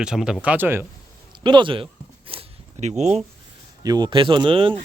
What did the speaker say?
잘못하면 까져요. 끊어져요. 그리고 요 배선은